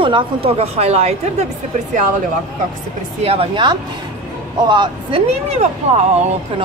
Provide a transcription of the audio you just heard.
Nakon toga highlighter da biste presijavali ovako kako se presijavam ja. Ova zanimljiva plava olovka na